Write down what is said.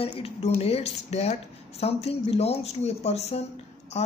It denotes that something belongs to a person.